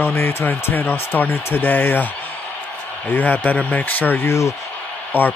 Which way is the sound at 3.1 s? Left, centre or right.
Left.